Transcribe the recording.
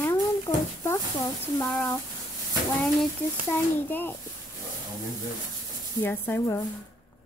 I want to go to Buffalo tomorrow when it's a sunny day. Yes, I will.